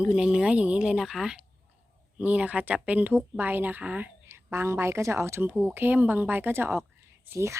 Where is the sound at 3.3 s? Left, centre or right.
Right.